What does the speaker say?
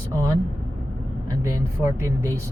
On and then 14 days.